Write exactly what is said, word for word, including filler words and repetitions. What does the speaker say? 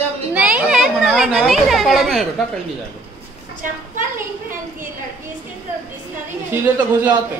नहीं है तो मेरे को नहीं जाना। पकड़ में है बेटा, कहीं नहीं जाएगा। चप्पल नहीं पहनती है लड़की, इसके तो डिक्शनरी में। इसीलिए तो घुस जाते।